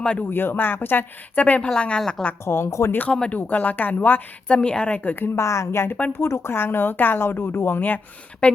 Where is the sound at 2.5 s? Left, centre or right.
Left.